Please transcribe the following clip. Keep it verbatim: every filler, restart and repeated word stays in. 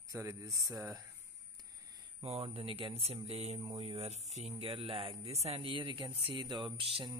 Sorry, this uh, mode. Then you can simply move your finger like this, and here you can see the option.